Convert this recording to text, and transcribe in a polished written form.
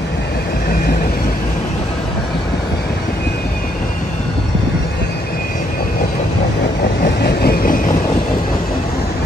(no speech)